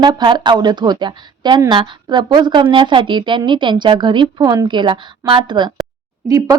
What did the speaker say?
फार आवडत होत्या. त्यांना प्रपोज करण्यासाठी त्यांनी त्यांच्या घरी फोन केला. मात्र दीपक.